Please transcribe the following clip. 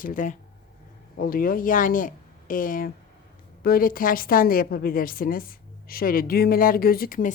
Şekilde oluyor. Yani böyle tersten de yapabilirsiniz. Şöyle düğmeler gözükmesin.